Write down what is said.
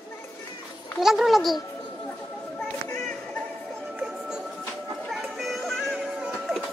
Milagro lagi.